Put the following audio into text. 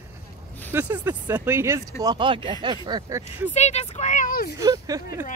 This is the silliest vlog ever. Save the squirrels!